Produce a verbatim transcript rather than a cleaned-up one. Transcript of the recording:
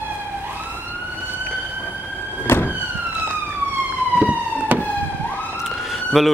Velur.